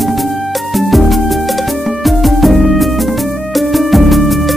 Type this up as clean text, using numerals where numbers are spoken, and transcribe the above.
(no speech)